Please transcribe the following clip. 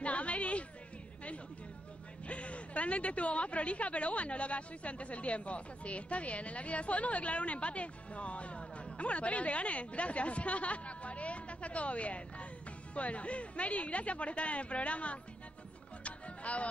No, Mary. Realmente estuvo más prolija, pero bueno, loca, yo hice antes el tiempo. Eso sí, está bien, en la vida. ¿Podemos declarar un empate? No, no, no, no. Bueno, está bien, te gané. Gracias. 40, está todo bien. Bueno, Mary, gracias por estar en el programa. A vos.